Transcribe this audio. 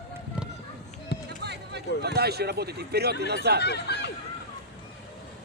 Подальше работайте, вперед и назад.